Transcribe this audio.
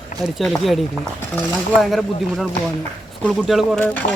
അരിച്ചാലേക്ക് അടിക്കുന്നത്. ഞങ്ങൾക്ക് ഭയങ്കര ബുദ്ധിമുട്ടാണ് പോകാൻ. സ്കൂൾ കുട്ടികൾ കുറേ.